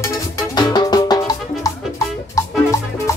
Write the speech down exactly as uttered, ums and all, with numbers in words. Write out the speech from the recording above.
(no speech)